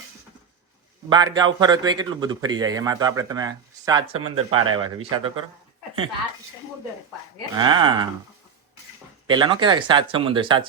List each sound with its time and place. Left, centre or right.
1.1 s a man's voice: centre
4.0 s speech: right
4.8 s a man's voice: centre
7.6 s a man's voice: centre
9.2 s a man's voice: centre